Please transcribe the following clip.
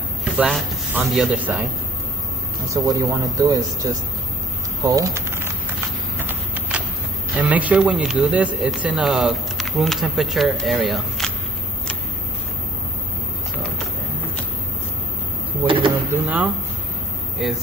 Flat on the other side. And so what you want to do is just pull. And make sure when you do this, it's in a room temperature area. So what you're going to do now is